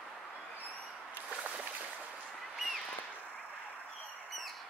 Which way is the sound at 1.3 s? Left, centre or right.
Right.